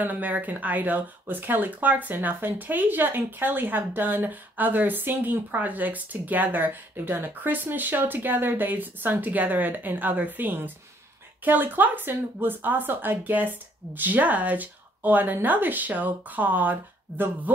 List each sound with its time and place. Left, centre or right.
0.0 s speech: right